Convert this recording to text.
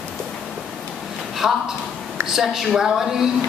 Hot sexuality.